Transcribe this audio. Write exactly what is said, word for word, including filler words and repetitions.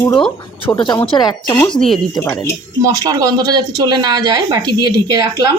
গুঁড়ো ছোটো চামচের এক চামচ দিয়ে দিতে পারেন। মশলার গন্ধটা যাতে চলে না যায় বাটি দিয়ে ঢেকে রাখলাম।